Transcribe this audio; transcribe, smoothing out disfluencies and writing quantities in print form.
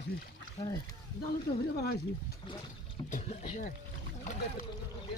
জালুতে ঘুরে বেড়াইছি।